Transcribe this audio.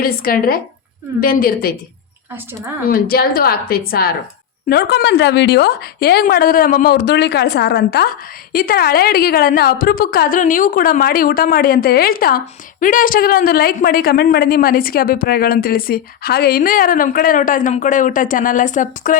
ಇಳಿಸ್ಕೊಂಡ್ರೆ ಬೆಂದಿರ್ತೈತಿ. ಅಷ್ಟೇನಾ? ಜಲ್ದು ಆಗ್ತೈತಿ ಸಾರು. ನೋಡ್ಕೊಂಬಂದ್ರ ವಿಡಿಯೋ ಹೇಗೆ ಮಾಡಿದ್ರೆ ನಮ್ಮಮ್ಮ ಹುರ್ದುಳ್ಳಿ ಕಾಳು ಸಾರು ಅಂತ. ಈ ಥರ ಹಳೆ ಅಡುಗೆಗಳನ್ನು ಅಪರೂಪಕ್ಕಾದರೂ ನೀವು ಕೂಡ ಮಾಡಿ ಊಟ ಮಾಡಿ ಅಂತ ಹೇಳ್ತಾ, ವಿಡಿಯೋ ಇಷ್ಟ ಆಗಿದ್ರೆ ಒಂದು ಲೈಕ್ ಮಾಡಿ, ಕಮೆಂಟ್ ಮಾಡಿ, ನಿಮ್ಮ ಅನಿಸಿಕೆ ಅಭಿಪ್ರಾಯಗಳನ್ನು ತಿಳಿಸಿ. ಹಾಗೆ ಇನ್ನೂ ಯಾರು ನಮ್ಮ ಕಡೆ ನೋಟ ನಮ್ಮ ಕಡೆ ಊಟ ಚಾನಲ್ನ ಸಬ್ಸ್ಕ್ರೈಬ್.